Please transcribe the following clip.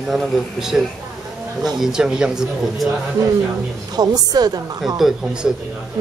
它那个不屑，好像岩浆一样是滚着。嗯，红色的嘛。哎，对，红色的。